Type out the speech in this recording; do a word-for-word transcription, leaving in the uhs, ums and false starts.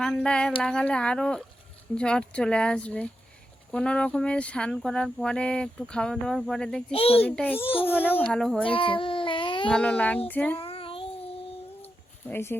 ঠান্ডায় লাগালে আরও জ্বর চলে আসবে। কোনো রকমের স্নান করার পরে একটু খাওয়া দাওয়ার পরে দেখছি শরীরটা একটু হলেও ভালো হয়েছে, ভালো লাগছে। ওই।